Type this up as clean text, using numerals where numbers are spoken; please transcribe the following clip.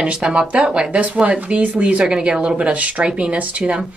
Finish them up that way. This one, these leaves are going to get a little bit of stripiness to them.